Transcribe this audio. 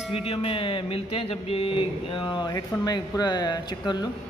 Video में मिलते हैं जब ये हेडफोन में पूरा चेक कर लूँ।